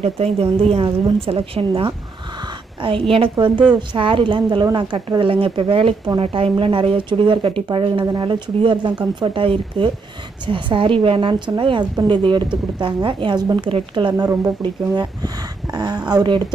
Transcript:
எடுத்தேன். இது வந்து என் ஹஸ்பண்ட் செலெக்ஷன் தான். எனக்கு வந்து சாரீலாம் இந்தளவு நான் கட்டுறதில்லைங்க. இப்போ வேலைக்கு போன டைமில் நிறைய சுடிதார் கட்டி பழகுனதுனால சுடிதார் தான் கம்ஃபர்ட்டாக இருக்குது. சாரீ வேணான்னு சொன்னால் என் ஹஸ்பண்ட் இதை எடுத்து கொடுத்தாங்க. என் ஹஸ்பண்ட்க்கு ரெட் கலர்னால் ரொம்ப பிடிக்குங்க. அவர் எடுத்து.